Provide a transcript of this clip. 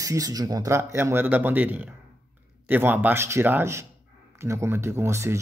Difícil de encontrar é a moeda da bandeirinha. Teve uma baixa tiragem, que não comentei com vocês.